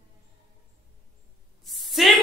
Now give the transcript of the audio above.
Same.